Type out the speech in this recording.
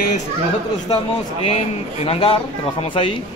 Nosotros estamos en Hangar, trabajamos ahí.